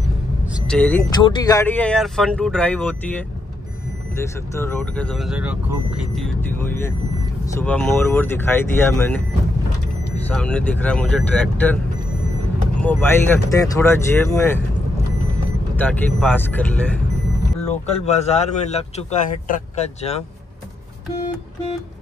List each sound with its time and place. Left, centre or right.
0.7 s speech: centre
4.2 s speech: centre
10.2 s speech: centre
12.8 s speech: centre
15.8 s speech: centre
17.6 s speech: centre